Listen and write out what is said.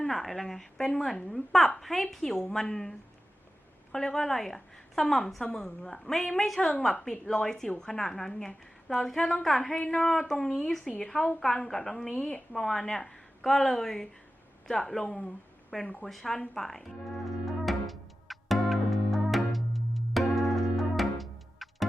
หนาอะไรไง เป็นเหมือนปรับให้ผิวมัน เขาเรียกว่าอะไรอะสม่ำเสมออะไม่เชิงแบบปิดรอยสิวขนาดนั้นไง เราแค่ต้องการให้หน้าตรงนี้สีเท่ากันกับตรงนี้ประมาณเนี้ย ก็เลย จะลงเป็น cushion ไป